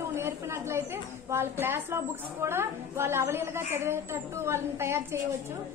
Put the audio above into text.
నేర్పినట్లయితే వాళ్ళ క్లాస్లో బుక్స్ కూడా వాళ్ళు అవలీలగా చదివేటట్టు వాళ్ళని తయారు చేయవచ్చు.